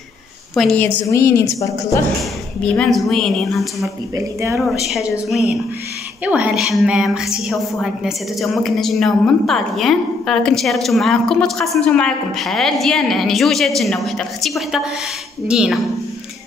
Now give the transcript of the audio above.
بوانيات زوينين تبارك الله، بيبان زوينين. هانتوما البيبان اللي داروا راه شي حاجة زوينة. ايوا ها الحمام أختي، شوفوا هاد الناس هادو تا هما كنا جيناهم من طاليان، راه كنت شاركتو معاكم وتقاسمتو معاكم بحال ديالنا، يعني جوجات جنة، وحده لختي وحده لينا.